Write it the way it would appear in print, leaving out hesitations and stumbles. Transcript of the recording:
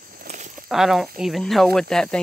I don't even know what that thing